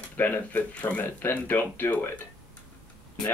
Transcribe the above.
Benefit from it, then don't do it.